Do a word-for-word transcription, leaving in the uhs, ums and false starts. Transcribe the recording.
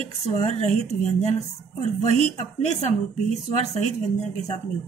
एक स्वर रहित व्यंजन और वही अपने समरूपी स्वर सहित व्यंजन के साथ मिलता।